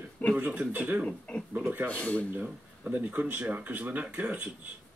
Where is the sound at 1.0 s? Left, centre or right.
Centre.